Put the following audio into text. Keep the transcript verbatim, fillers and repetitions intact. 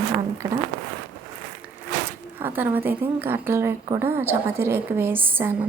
ఇక్కడ. ఆ తర్వాత అయితే ఇంకా అట్ల రేకు కూడా చపాతీ రేకు వేసాను.